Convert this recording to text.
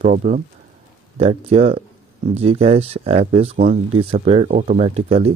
Problem that your GCash app is going to disappear automatically.